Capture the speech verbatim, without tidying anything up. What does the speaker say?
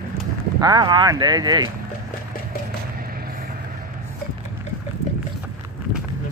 Come on, Daisy.